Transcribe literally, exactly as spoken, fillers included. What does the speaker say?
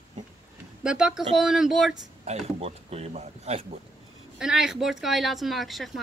We pakken gewoon een bord. Eigen bord kun je maken. Eigen bord. Een eigen bord kan je laten maken, zeg maar.